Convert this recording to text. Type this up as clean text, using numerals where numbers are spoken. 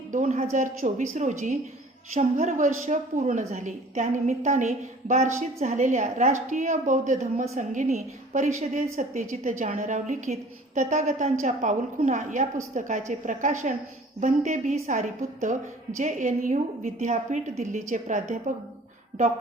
2024 रोजी 100 वर्ष पूर्ण झाली. त्यानिमित्ताने बार्शीत झालेल्या राष्ट्रीय बौद्ध धम्म संगिनी परिषदेत सत्यजित जानराव लिखित तथागतांच्या पाऊलखुणा या पुस्तकाचे प्रकाशन भंते बी सारीपुत्त, JNU विद्यापीठ दिल्लीचे प्राध्यापक डॉ.